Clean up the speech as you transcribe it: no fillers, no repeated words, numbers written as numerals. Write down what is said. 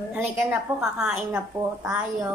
Halika na po, kakain na po tayo.